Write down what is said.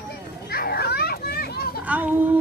Au.